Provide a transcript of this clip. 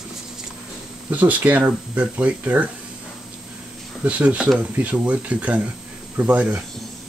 This is a scanner bed plate there. This is a piece of wood to kind of provide a